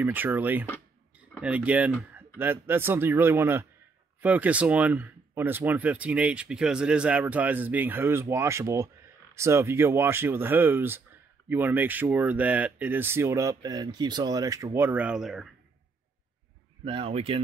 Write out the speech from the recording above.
Prematurely. And again, that's something you really want to focus on on this 115H, because it is advertised as being hose washable. So if you go washing it with a hose, you want to make sure that it is sealed up and keeps all that extra water out of there. Now we can